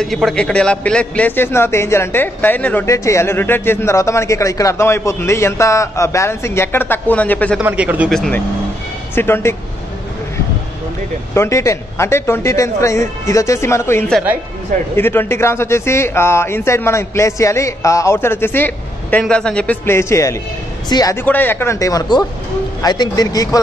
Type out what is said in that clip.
ఇప్పుడు ఇక్కడ ఇలా ప్లేస్ చేసిన తర్వాత ఏం చేయాలంటే టైర్ని రొటేట్ చేయాలి. రొటేట్ చేసిన తర్వాత మనకి ఇక్కడ అర్థమైపోతుంది ఎంత బ్యాలెన్సింగ్ ఎక్కడ తక్కువ ఉందని చెప్పేసి అయితే మనకి ఇక్కడ చూపిస్తుంది. సి 20 20 10 అంటే 20 10 ఇది వచ్చేసి మనకు ఇన్సైడ్, రైట్? ఇది 20 గ్రామ్స్ వచ్చేసి ఇన్సైడ్ మనం ప్లేస్ చేయాలి, అవుట్ సైడ్ వచ్చేసి 10 గ్రామ్స్ అని చెప్పేసి ప్లేస్ చేయాలి. సి అది కూడా ఎక్కడంటే మనకు I think దీనికి ఈక్వల్.